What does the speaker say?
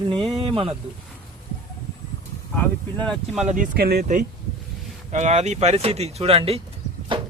ఏమనద్దు, అవి పిల్లలు వచ్చి మళ్ళీ తీసుకెళ్ళి. అది పరిస్థితి చూడండి.